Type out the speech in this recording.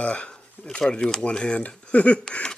It's hard to do with one hand.